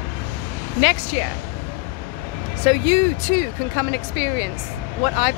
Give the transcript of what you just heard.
Next year. So you too can come and experience what I've